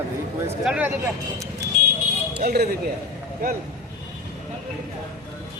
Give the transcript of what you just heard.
चल रे दिव्या, चल रे दिव्या, चल.